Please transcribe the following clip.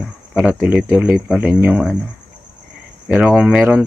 Para tuloy-tuloy pa rin yung ano. Pero kung meron